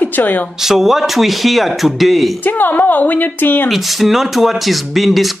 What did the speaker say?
Kicoyo. So what we hear today, Ci ngo ma wawinyo tin? It's not what is being discussed.